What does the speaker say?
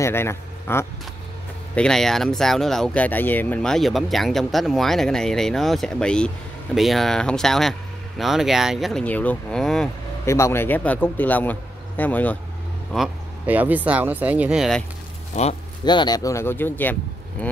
Này đây nè. Đó. Thì cái này năm sau nữa là ok, tại vì mình mới vừa bấm chặn trong Tết năm ngoái này, cái này thì nó sẽ bị không sao ha. Nó ra rất là nhiều luôn. Đó. Thì bông này ghép cúc tư lông nè thấy mọi người. Đó. Thì ở phía sau nó sẽ như thế này đây. Đó, rất là đẹp luôn nè cô chú anh chị em.